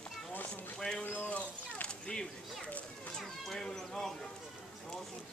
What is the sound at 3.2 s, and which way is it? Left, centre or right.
Speech, centre.